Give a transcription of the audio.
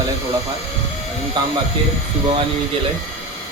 झालंय थोडाफार, अजून काम बाकी आहे. शुभम आणि मी केलंय.